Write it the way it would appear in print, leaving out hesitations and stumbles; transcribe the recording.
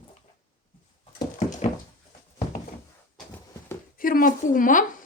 Фірма Puma.